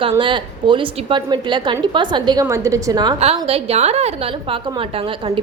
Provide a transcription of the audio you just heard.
Police டிபார்ட்மெண்ட்ல கண்டிப்பா சந்தேகம் வந்துடுச்சுன்னா அவங்க யாரா இருந்தாலும் பார்க்க மாட்டாங்க. கண்டிப்பா.